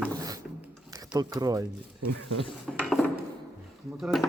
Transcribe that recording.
Хто крайній? Смотря.